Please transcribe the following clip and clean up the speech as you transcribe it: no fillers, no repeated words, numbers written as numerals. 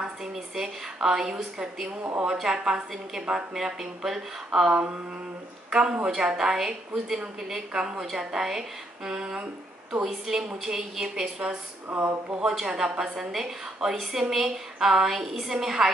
दिन इसे यूज़ करती हूँ और 4-5 दिन के बाद मेरा पिंपल कम हो जाता है, कुछ दिनों के लिए कम हो जाता है। तो इसलिए मुझे ये फेस वॉश बहुत ज़्यादा पसंद है। और इसे मैं।